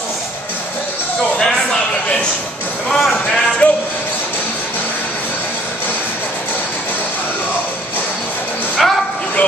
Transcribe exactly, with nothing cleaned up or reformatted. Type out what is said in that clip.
Let's go, Cam. Slapping a bitch. Come on, Cam. Let's go. Up. You go.